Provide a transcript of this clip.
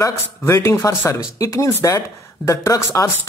Trucks waiting for service. It means that the trucks are